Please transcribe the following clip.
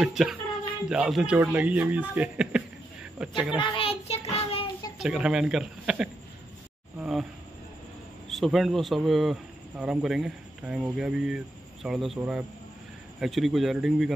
जाल से चोट लगी है अभी इसके, और चकरा मैन कर रहा है। सो फ्रेंड बस अब आराम करेंगे, टाइम हो गया अभी 10:30 हो रहा है। एक्चुअली कुछ एडिटिंग भी।